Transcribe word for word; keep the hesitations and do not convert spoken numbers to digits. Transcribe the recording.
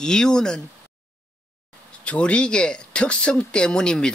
이유는 조리개 특성 때문입니다.